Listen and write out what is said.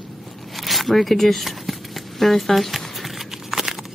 Where you could just really fast.